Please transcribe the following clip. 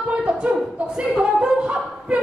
杯毒酒，毒死大军合兵。